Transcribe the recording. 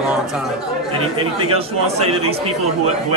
Long time. Anything else you want to say to these people who